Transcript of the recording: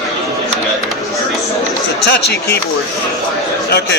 It's a touchy keyboard. Okay.